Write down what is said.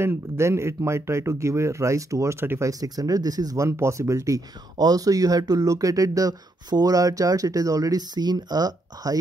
And then it might try to give a rise towards 35,600. This is one possibility. Also, you have to look at it, the 4-hour charts, it has already seen a high.